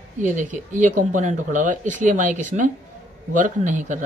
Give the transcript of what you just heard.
ये देखिए ये कंपोनेंट उखड़ा हुआ है, इसलिए माइक इसमें वर्क नहीं कर रहा।